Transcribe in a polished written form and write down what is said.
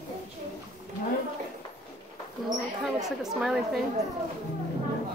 It kind of looks like a smiley face.